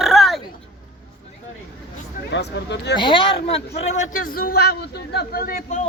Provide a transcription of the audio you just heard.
Грають. Паспорт об'єкту. Герман приватизував тут на Пилипа.